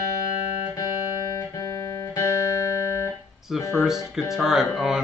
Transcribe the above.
It's the first guitar I've owned.